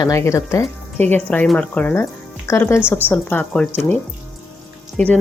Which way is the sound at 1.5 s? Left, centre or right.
Left.